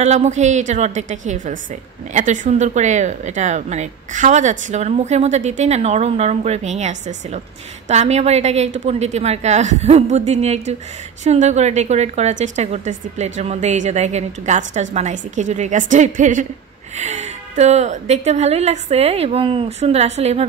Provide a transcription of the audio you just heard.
মুখেই এটার অর্ধেকটা খেয়ে ফেলছে, এত সুন্দর করে এটা মানে খাওয়া যাচ্ছিল, মানে মুখের মধ্যে দিতেই না নরম নরম করে ভেঙে আসতেছিল। তো আমি আবার এটাকে একটু পণ্ডিতি মার্কা বুদ্ধি নিয়ে একটু সুন্দর করে ডেকোরেট করার চেষ্টা করতেছি প্লেটের মধ্যে। এই যে দেখেন একটু গাছ টাছ বানাইছি, খেজুরের গাছ টাইপের, তো দেখতে ভালোই লাগছে এবং সুন্দর। আসলে এভাবে।